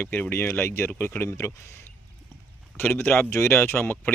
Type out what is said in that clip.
કરી video like જરૂર કરો. ખેડૂત મિત્રો, આપ જોઈ રહ્યા છો આ મગફળી.